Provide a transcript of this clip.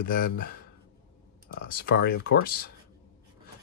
Then Safari, of course.